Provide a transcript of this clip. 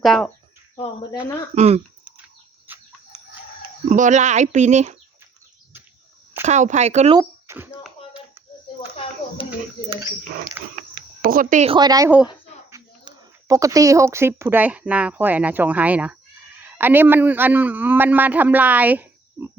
19 ของหมดแล้วเนาะ บ่หลายปีนี้ ข้าวไผก็ลุบ เนาะ ข้อยก็รู้สึกว่าข้าวพวกมันลุบอยู่แล้ว ปกติค่อยได้ ปกติ 60 ผู้ใด นาค่อยนะ ช่องไห้นะ อันนี้มันมาทำลาย